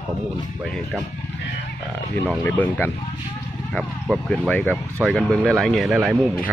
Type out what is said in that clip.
ข้อมูลไว้ให้กับ พี่น้องได้เบิ่งกัน ครับ ความเคลื่อนไหวกับซอยกันเบิ่งหลายๆ แง่หลายๆ มุมครับ